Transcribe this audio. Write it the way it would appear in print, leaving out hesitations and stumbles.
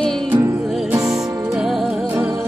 Nameless love.